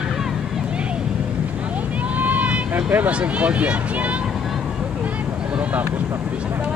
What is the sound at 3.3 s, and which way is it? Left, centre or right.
Speech, right.